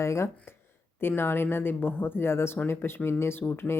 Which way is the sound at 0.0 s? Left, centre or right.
Left.